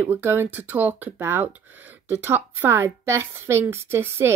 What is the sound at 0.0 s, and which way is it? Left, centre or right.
Speech, right.